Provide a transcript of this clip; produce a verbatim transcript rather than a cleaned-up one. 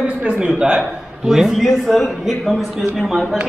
Space नहीं होता है, तो इसलिए सर ये कम स्पेस में हमारे पास।